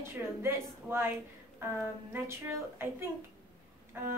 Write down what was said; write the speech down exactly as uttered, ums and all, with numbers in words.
Natural. That's why um, natural. I think. Uh,